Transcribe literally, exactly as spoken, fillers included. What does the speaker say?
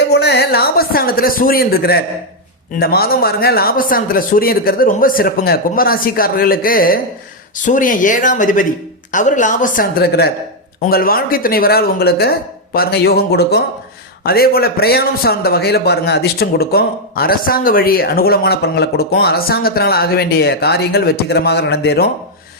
போல லாபஸ்தானத்தில் சூரியன் இருக்கிறார். இந்த மாதம் பாருங்க, லாபஸ்தானத்தில் சூரியன் இருக்கிறது ரொம்ப சிறப்புங்க. கும்பராசிக்காரர்களுக்கு சூரியன் ஏழாம் அதிபதி, அவர் லாபஸ்தானத்தில் இருக்கிறார். உங்கள் வாழ்க்கை துணைவரால் உங்களுக்கு பாருங்க யோகம் கொடுக்கும். அதே போல் பிரயாணம் சார்ந்த வகையில் பாருங்க அதிர்ஷ்டம் கொடுக்கும். அரசாங்க வழி அனுகூலமான பலன்களை கொடுக்கும். அரசாங்கத்தினால் ஆக வேண்டிய காரியங்கள் வெற்றிகரமாக நடந்தேறும்.